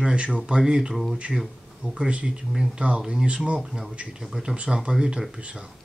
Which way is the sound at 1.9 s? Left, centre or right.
Right.